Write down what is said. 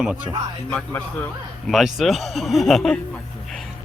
맞죠? 맛있어요? 맛있어요? 맛있어요.